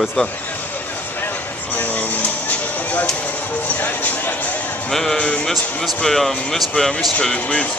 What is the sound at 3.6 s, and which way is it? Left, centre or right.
Music, left.